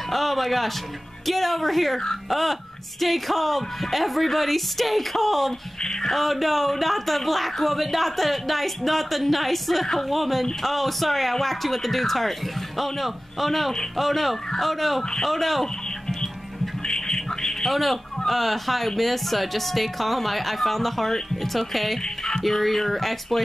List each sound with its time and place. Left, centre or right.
0.1 s a sound: centre
1.2 s speech: centre
5.8 s speech: left
6.0 s speech: centre
16.8 s music: left
17.6 s speech: centre
22.0 s music: left
22.4 s speech: centre